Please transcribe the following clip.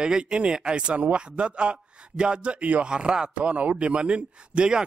In aysan wax dad ah gaajo iyo haraad toona u dhimanin deegaanka.